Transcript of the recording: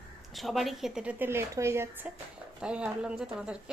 সবারই খেতে টেতে লেট হয়ে যাচ্ছে, তাই ভাবলাম যে তোমাদেরকে।